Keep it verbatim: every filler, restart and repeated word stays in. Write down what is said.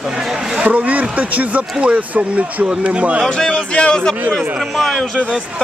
Провірте, чи за поясом нічого немає. Я вже його, я його за пояс тримаю вже.